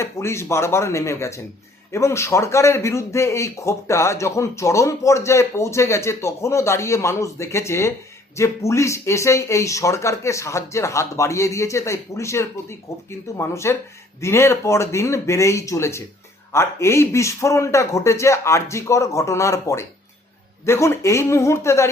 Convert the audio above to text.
Police বারবার নেমে গেছেন এবং সরকারের বিরুদ্ধে এই ক্ষোভটা যখন চরম পর্যায়ে পৌঁছে গেছে, তখনও দাঁড়িয়ে মানুষ দেখেছে যে পুলিশ এসেই এই সরকারকে সাহায্যের হাত বাড়িয়ে দিয়েছে। তাই পুলিশের প্রতি ক্ষোভ কিন্তু মানুষের দিনের পর দিন বেড়েই চলেছে। আর এই বিস্ফোরণটা ঘটেছে আরজিকর ঘটনার পরে। দেখুন, এই মুহূর্তে দাঁড়িয়ে।